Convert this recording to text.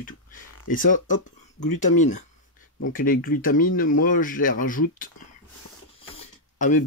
Tout. Et ça, hop, glutamine. Donc les glutamines, moi je les rajoute à mes